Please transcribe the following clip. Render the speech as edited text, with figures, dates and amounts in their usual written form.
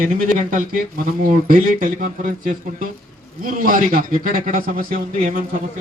8 గంటలకి మనము daily teleconference చేసుకుంటూ ఊరు వారీగా ఎక్కడెక్కడ సమస్య ఉంది, ఏమేమి సమస్య.